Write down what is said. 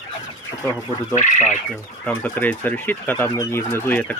Що того буде достатньо. Там закриється решітка, там на ній внизу є така.